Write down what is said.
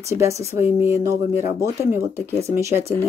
Тебя со своими новыми работами. Вот такие замечательные.